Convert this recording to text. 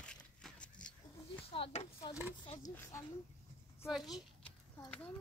Saldım, saldım, saldım, saldım. Koç. Saldım.